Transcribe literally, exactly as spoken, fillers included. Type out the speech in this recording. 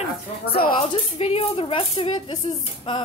So I'll just video the rest of it. This is. Um,